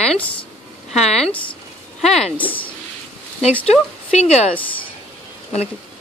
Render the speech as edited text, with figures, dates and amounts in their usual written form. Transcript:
Hands, hands, hands. Next fingers. మనకి.